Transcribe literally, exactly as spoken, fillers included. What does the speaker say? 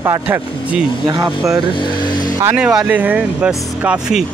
पाठक जी यहाँ पर आने वाले हैं। बस काफ़ी।